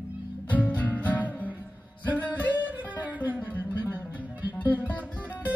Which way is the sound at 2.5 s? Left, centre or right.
Right.